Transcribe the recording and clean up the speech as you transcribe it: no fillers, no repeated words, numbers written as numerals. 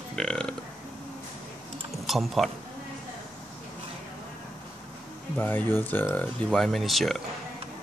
The COM port by use the device manager.